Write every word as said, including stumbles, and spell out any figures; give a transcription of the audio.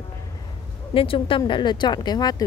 Nên trung tâm đã lựa chọn cái hoa tử.